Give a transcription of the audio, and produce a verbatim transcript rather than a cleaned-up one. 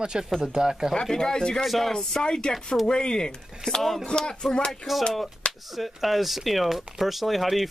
Much it for the deck. I hope you liked Happy guys, you guys So- got a side deck for waiting. Slow clap for my So, so, as you know, personally, how do you